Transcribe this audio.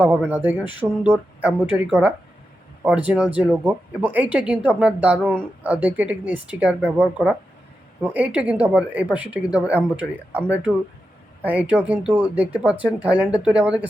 হবে না। দেখেন সুন্দর এমব্রয়ডারি করা, অরিজিনাল যে লোগো, এবং এইটা কিন্তু আপনার দারুণ দেখতে। এটা কিন্তু স্টিকার ব্যবহার করা, এবং এইটা কিন্তু আবার এই পাশেটা কিন্তু আবার এমব্রয়ডারি। আমরা একটু এইটাও কিন্তু দেখতে পাচ্ছেন থাইল্যান্ডের তৈরি। আমাদেরকে।